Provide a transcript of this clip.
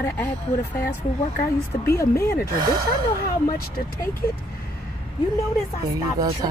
To act with a fast food worker. I used to be a manager, bitch. I know how much to take it. You notice I stopped.